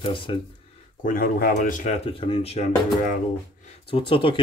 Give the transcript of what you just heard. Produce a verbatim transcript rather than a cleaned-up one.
Persze egy konyharuhával is lehet, hogyha nincs ilyen hőálló cuccotok.